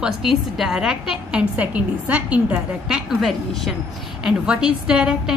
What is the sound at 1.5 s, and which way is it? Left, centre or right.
Speech, centre.